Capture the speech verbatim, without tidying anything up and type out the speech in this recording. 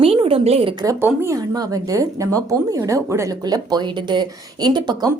மீன் உடம்புல இருக்கிற பொம்மி ஆன்மா வந்து நம்ம பொம்மியோட உடலுக்குள்ள போயிடுது. இந்த பக்கம்.